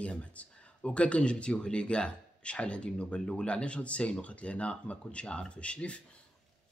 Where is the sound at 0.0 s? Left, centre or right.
Left.